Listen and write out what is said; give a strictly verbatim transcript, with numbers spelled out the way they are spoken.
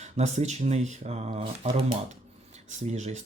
Насичений а, аромат свіжий.